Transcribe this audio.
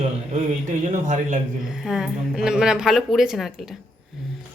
জল নেই, ওইটা ওই জন্য ভারী লাগছিল। হ্যাঁ, মানে ভালো পুড়েছে নারকেলটা।